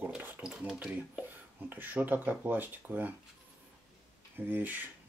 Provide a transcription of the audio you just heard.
Тут внутри. Вот еще такая пластиковая вещь.